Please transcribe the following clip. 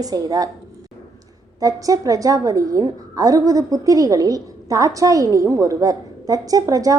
செய்தார். தட்ச பிரஜாபதியின் 60 புத்திரிகளில் தாட்சாயினியும் ஒருவர். தட்ச.